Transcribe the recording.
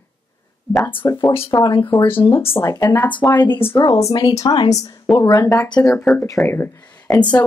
That's what force, fraud, and coercion looks like. And that's why these girls many times will run back to their perpetrator. And so